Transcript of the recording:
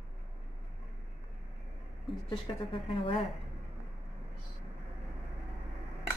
تشكا تفرحين واعر.